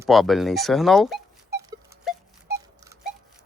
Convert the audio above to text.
Пабельний сигнал.